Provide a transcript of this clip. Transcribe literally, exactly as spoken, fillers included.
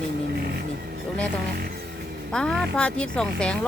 นี่นี่นี่นี่ตรงเนี้ยตรงเนี้ย ป้าดพระอาทิตย์ส่องแสง